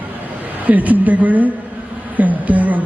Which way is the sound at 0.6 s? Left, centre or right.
Right.